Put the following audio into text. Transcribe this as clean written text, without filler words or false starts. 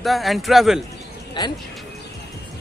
And travel. And.